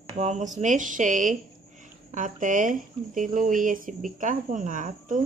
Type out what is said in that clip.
Vamos mexer até diluir esse bicarbonato.